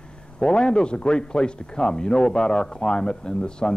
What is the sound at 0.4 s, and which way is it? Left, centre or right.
Speech, left.